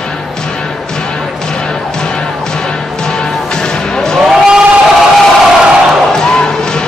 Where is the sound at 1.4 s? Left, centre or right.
Centre.